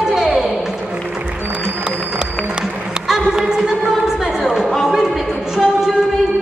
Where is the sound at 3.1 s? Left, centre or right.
Centre.